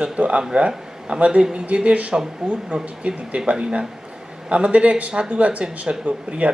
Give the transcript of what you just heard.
পর্যন্ত আমরা আমাদের নিজেদের সম্পূর্ণটিকে দিতে পারি না। আমাদের এক সাধু আছেন সর্বপ্রিয়া।